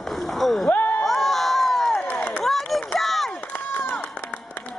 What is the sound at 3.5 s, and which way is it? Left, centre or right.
Run, left.